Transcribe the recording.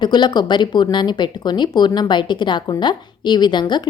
అటుకుల కొబ్బరి పూర్ణాన్ని పెట్టుకొని పూర్ణం బయటికి రాకుండా ఈ విధంగా.